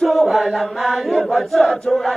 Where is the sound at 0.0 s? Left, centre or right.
Centre.